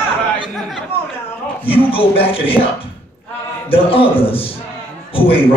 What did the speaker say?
You go back and help the others who ain't right.